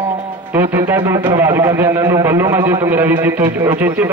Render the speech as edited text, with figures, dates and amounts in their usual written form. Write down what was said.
تے اوتھے تہہ دلوں دھنواد کردے ہاں ننو بلو ماجرے توں میرا ویر، جتھے اچیچے۔